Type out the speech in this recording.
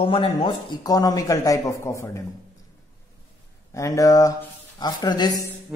Common and most economical type of cofferdam. And after this,